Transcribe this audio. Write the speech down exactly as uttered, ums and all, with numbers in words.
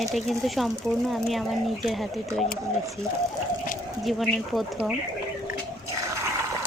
এটা কিন্তু সম্পূর্ণ আমি আমার নিজের হাতে তৈরি করেছি, জীবনের প্রথম।